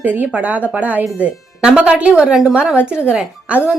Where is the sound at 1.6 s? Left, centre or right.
Centre.